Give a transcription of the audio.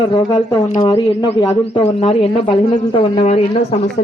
రోగాలతో ఉన్నవారు, ఎన్నో వ్యాధులతో ఉన్నారు, ఎన్నో బలహీనతలతో ఉన్నవారు, ఎన్నో సమస్యలు.